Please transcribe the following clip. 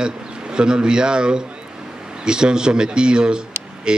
Son olvidados y son sometidos.